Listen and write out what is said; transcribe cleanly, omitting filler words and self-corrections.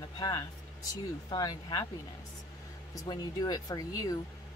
The path to find happiness. Because when you do it for you,